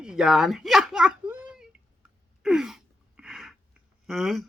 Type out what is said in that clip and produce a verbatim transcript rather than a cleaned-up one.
ยานี่ เออ